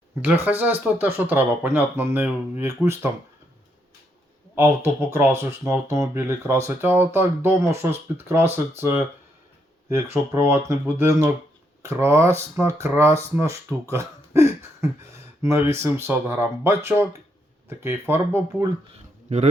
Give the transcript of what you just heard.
Для хазяйства те, що треба, понятно, не в якусь там автопокрасочну автомобілі красить, а отак вдома щось підкрасить, це, якщо приватний будинок, красна, красна штука. На 800 грам бачок, такий фарбопульт.